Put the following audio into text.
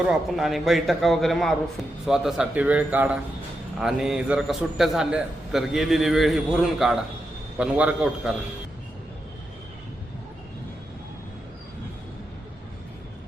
करू आपण आणि बैठका वगैरे मारू. स्वतःसाठी वेळ काढा आणि जर का सुट्ट्या झाल्या तर गेलेली वेळ ही भरून काढा, पण वर्कआउट करा.